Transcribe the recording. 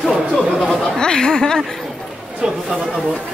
超超ドタバタ。超ドタバタの。